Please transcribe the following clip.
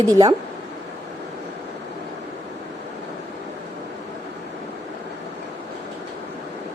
দিলাম।